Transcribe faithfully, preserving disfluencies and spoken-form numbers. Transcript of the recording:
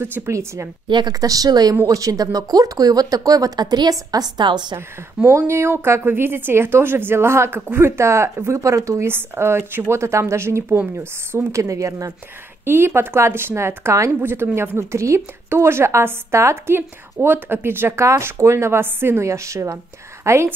утеплителем. Я как-то шила ему очень давно куртку, и вот такой вот отрез остался. Молнию, как вы видите, я тоже взяла какую-то выпоротую из э, чего-то там, даже не помню, с сумки, наверное. И подкладочная ткань будет у меня внутри, тоже остатки от пиджака школьного сыну я шила.